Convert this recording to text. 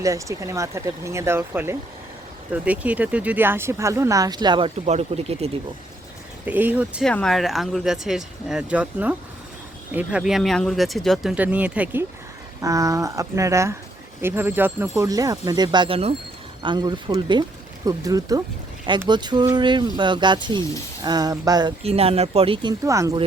আসছে এখানে মাথাটা ভেঙে দেওয়ার ফলে। তো দেখি এটাতে যদি আসে ভালো, না আসলে আবার একটু বড় করে কেটে দিব। তো এই হচ্ছে আমার আঙ্গুর গাছের যত্ন। এইভাবেই আমি আঙ্গুর গাছের যত্নটা নিয়ে থাকি। আপনারা এইভাবে যত্ন করলে আপনাদের বাগানও আঙ্গুর ফুলবে খুব দ্রুত। এক বছরের গাছেই বা কিনে আনার পরেই কিন্তু আঙ্গুরের।